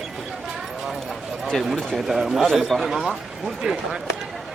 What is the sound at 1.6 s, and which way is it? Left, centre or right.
A man's voice, centre.